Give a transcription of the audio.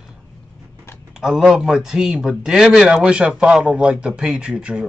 I love my team, but damn it, I wish I followed like the Patriots